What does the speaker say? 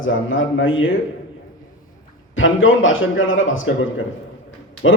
जाणार नाही. हे ठणकावून भाषण करणारा भास्कर बनकर. बरोबर.